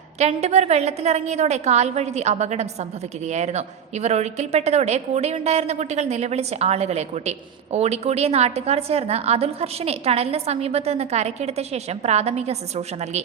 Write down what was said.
രണ്ടുപേർ വെള്ളത്തിലിറങ്ങിയതോടെ കാൽവഴുതി അപകടം സംഭവിക്കുകയായിരുന്നു. ഇവർ ഒഴുക്കിൽപ്പെട്ടതോടെ കൂടെയുണ്ടായിരുന്ന കുട്ടികൾ നിലവിളിച്ച് ആളുകളെ കൂട്ടി. ഓടിക്കൂടിയ നാട്ടുകാർ ചേർന്ന് അതുൽ ഹർഷിനെ ടണലിന് സമീപത്ത് നിന്ന് കരക്കെടുത്ത ശേഷം പ്രാഥമിക ശുശ്രൂഷ നൽകി.